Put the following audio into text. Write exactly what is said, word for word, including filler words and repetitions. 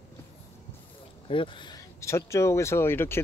그래서 저쪽에서 이렇게.